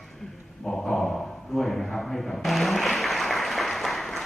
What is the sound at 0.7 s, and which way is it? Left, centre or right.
Dog, centre.